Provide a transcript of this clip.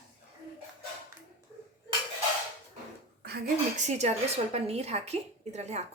ಹಾಗೆ ಮಿಕ್ಸಿ ಜಾರ್ಗೆ ಸ್ವಲ್ಪ ನೀರು ಹಾಕಿ ಇದರಲ್ಲಿ.